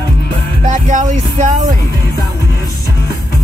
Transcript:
Back Alley Sally.